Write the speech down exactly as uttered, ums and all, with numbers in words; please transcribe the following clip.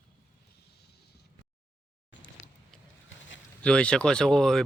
જોઈ શકો છો. હવે.